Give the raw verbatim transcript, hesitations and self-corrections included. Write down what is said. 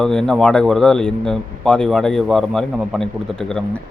என்ன வாடகை வருதோ அதில் எந்த பாதி வாடகை வர மாதிரி நம்ம பண்ணி கொடுத்துட்ருக்குறோங்க.